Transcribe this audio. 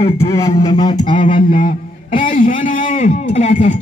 ቆቦ፣ አላማጣ፣ ባላ፣ ራያ ነው ጠላት።